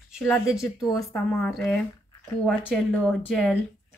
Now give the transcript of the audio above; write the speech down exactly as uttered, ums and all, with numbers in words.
Și la degetul ăsta mare cu acel gel.